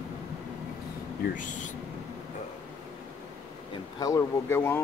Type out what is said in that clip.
Your impeller will go on.